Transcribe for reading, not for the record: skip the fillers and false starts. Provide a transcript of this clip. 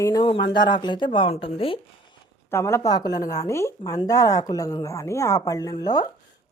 నేను మందారాకులు అయితే బాగుంటుంది. తమలపాకులను కానీ మందారాకులను కానీ ఆ పళ్ళెంలో.